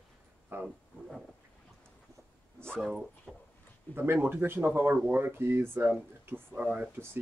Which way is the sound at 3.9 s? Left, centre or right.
Right.